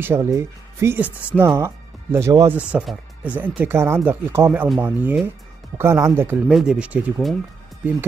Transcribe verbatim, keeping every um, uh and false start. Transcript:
شغلة، في استثناء لجواز السفر. إذا أنت كان عندك إقامة ألمانية وكان عندك ال Meldebestätigung بإمكانك.